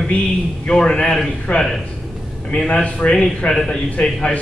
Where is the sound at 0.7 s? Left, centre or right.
Centre.